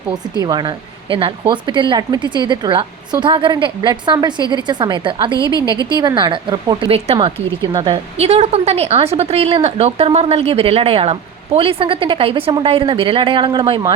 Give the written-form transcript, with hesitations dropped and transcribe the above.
പോസിറ്റീവാണ്. എന്നാൽ ഹോസ്പിറ്റലിൽ അഡ്മിറ്റ് ചെയ്തിട്ടുള്ള സുധാകരന്റെ ബ്ലഡ് സാമ്പിൾ ശേഖരിച്ച സമയത്ത് അത് AB negative എന്നാണ് റിപ്പോർട്ടിൽ വ്യക്തമാക്കിയിരിക്കുന്നത്. ഇതോടൊപ്പം തന്നെ ആശുപത്രിയിൽ നിന്ന് ഡോക്ടർമാർ നൽകിയ വിരലടയാളം പോലീസ് സംഘത്തിന്റെ കൈവശമുണ്ടായിരുന്ന വിരലടയാളങ്ങളുമായി.